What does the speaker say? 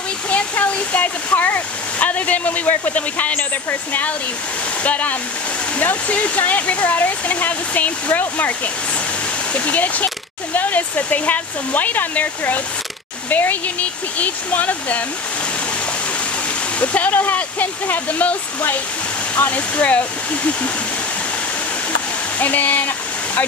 We can't tell these guys apart other than when we work with them, we kind of know their personalities. But no two giant river otter is going to have the same throat markings. So if you get a chance to notice that they have some white on their throats, it's very unique to each one of them. Watoto tends to have the most white on his throat. And then our